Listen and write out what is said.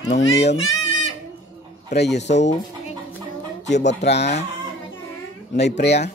ក្នុងនាមព្រះយេស៊ូវជាបុត្រានៃព្រះ។